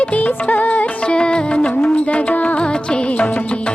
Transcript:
స్పర్శ నొందగా చేయి.